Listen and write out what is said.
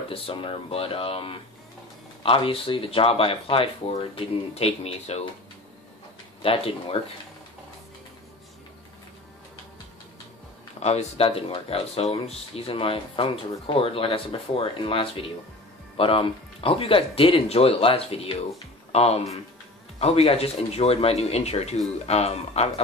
This summer, but obviously the job I applied for didn't take me, so that didn't work. Obviously that didn't work out, so I'm just using my phone to record, like I said before in the last video. But I hope you guys did enjoy the last video. I hope you guys just enjoyed my new intro too. I